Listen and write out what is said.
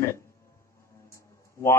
Why?